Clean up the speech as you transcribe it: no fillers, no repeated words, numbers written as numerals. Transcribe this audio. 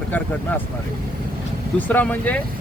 सरकारकडनं असणार आहे. दुसरा म्हणजे.